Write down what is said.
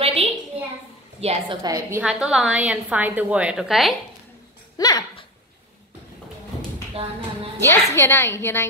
Ready? Yes. Yes, okay. Behind the line and find the word, okay? Map. Yes, Hiền Anh. Hiền Anh.